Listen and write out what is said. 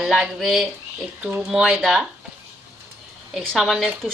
লাগবে একটু ময়দা, সামান্য একটু।